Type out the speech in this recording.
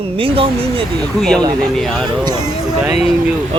မင်းကောင်းမင်းမြတ်တွေ အခုရောက်နေတဲ့နေရာကတော့စစ်ကိုင်းမြို့။